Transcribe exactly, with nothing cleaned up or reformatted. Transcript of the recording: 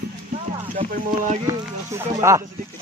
Siapa yang mau lagi, yang suka masih ada sedikit.